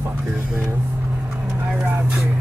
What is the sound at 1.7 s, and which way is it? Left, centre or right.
Vehicle, right.